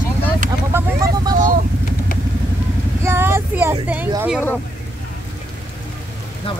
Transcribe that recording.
Vamos, vamos, vamos, vamos. Gracias, thank you. No.